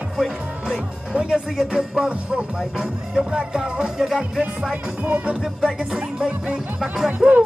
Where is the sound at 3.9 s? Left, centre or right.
Centre.